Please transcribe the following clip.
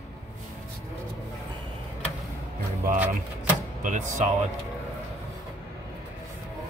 Very bottom, but it's solid.